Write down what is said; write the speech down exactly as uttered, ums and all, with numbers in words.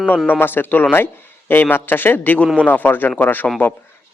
অন্য মাছের তুলনায় এই মাছ চাষে দ্বিগুণ মুনাফা অর্জন করা সম্ভব।